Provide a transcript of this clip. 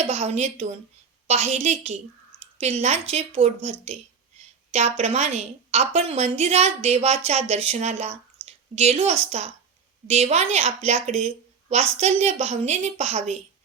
भावनेतून पाहिले की पिल्लांचे पोट भरते. त्याप्रमाणे आपण मंदिरात देवाच्या दर्शनाला गेलो असता देवाने आपल्याकडे वात्सल्य भावनेने पाहावे.